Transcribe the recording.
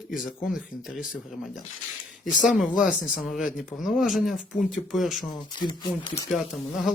І законних інтересів громадян. І саме власні самоврядні повноваження в пункті 1, підпункті 5.